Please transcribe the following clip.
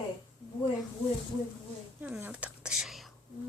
뭐해, 뭐해, 뭐해, 뭐해. 양해 부탁드려요.